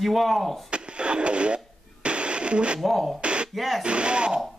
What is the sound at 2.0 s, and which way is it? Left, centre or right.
Music, right.